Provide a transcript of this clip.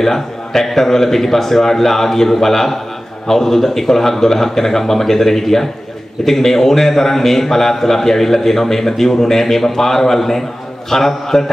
වෙලා ට්‍රැක්ටර් වල පිටිපස්සේ වාඩිලා ආ ගියපු පළාත් අවුරුදු 11ක් 12ක් වෙනකම් මම ගෙදර හිටියා. ඉතින් මේ ඕනෑ තරම් මේ පළාත් වල අපි ඇවිල්ලා තියෙනවා. මෙහෙම දියුණු නෑ, මෙහෙම පාරවල් නෑ. කරත්ත.